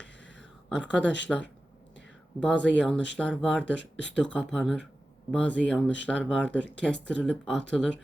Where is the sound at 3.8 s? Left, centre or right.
Left.